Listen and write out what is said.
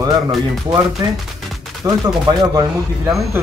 Moderno, bien fuerte. Todo esto acompañado con el multifilamento.